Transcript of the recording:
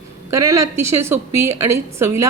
करायला अतिशय सोपी आणि चवीला.